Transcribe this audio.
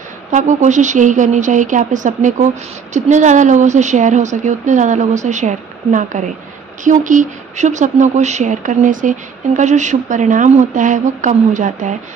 तो आपको कोशिश यही करनी चाहिए कि आप इस सपने को जितने ज़्यादा लोगों से शेयर हो सके उतने ज़्यादा लोगों से शेयर ना करें, क्योंकि शुभ सपनों को शेयर करने से इनका जो शुभ परिणाम होता है वो कम हो जाता है।